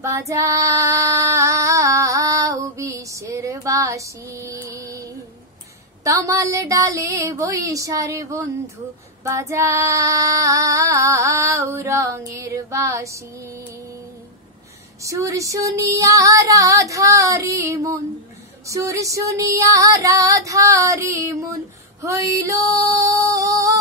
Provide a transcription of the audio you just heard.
বাজাও বিষের বাঁশি। তমাল ডালে বৈশারে বন্ধু বাজাও রঙের বাঁশি। সুর শুনিয়া রাধারি মন, সুর শুনিয়া রাধারি মন হইল।